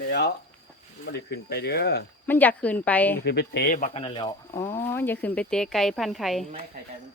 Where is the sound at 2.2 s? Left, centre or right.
Centre.